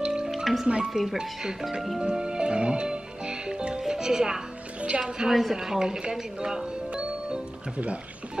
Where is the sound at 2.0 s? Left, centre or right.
Centre.